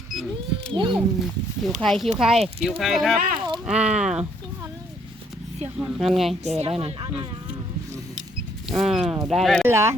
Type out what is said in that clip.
คิวใครคิวใคร คิวใครครับ อ้าว นั่นไงเจอแล้วนะ อ้าวได้แล้วเหรอ